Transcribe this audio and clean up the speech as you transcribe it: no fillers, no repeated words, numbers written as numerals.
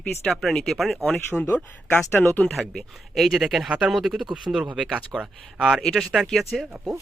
পিসটা আপনারা নিতে পারেন, অনেক সুন্দর, কাজটা নতুন থাকবে। এই যে দেখেন হাতার মধ্যে কিন্তু খুব সুন্দরভাবে কাজ করা। আর এটার সাথে আর কি আছে আপু?